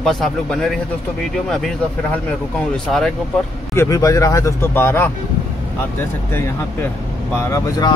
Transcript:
बस आप लोग बने रहिए दोस्तों वीडियो में। अभी तो फिलहाल मैं रुका हूँ इशारे के ऊपर। अभी बज रहा है दोस्तों 12, आप देख सकते हैं यहाँ पे 12 बज रहा।